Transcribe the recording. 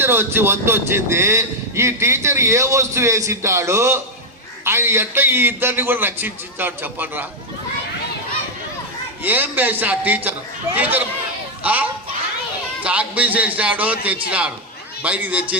వచ్చి వంతు వచ్చింది. ఈ టీచర్ ఏ వస్తువు వేసింటాడు? ఆయన ఎట్లా ఈ ఇద్దరిని కూడా రక్షించింటాడు చెప్పండి రా. ఏం వేసినా teacher? Teacher chalk piece వేసినాడు, తెచ్చినాడు, బయటికి తెచ్చి.